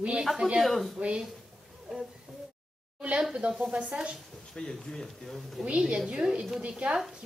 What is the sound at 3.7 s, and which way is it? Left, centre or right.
Speech, right.